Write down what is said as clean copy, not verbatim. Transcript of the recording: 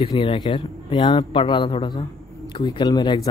दिख नहीं रहा है। खैर यहाँ मैं पढ़ रहा था थोड़ा सा, क्योंकि कल मेरा एग्ज़ाम।